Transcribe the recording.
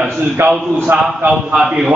是高度差，高度差变化。